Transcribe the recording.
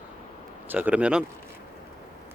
자, 그러면은.